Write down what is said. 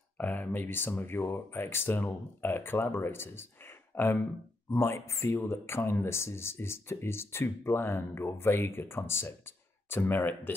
maybe some of your external collaborators, might feel that kindness is too bland or vague a concept to merit